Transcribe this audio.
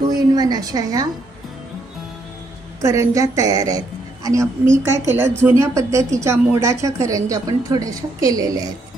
2 in 1 अशा ह्या करंज्या तयार आहेत. आणि मी काय केलं, जुन्या पद्धतीच्या मोडाच्या करंज्या पण थोड्याशा केलेल्या आहेत.